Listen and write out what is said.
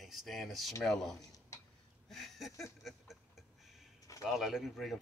Can't stand the smell of him. So I was like, let me bring him.